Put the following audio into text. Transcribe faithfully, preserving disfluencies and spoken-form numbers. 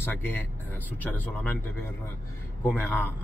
Che eh, succede solamente per come ha.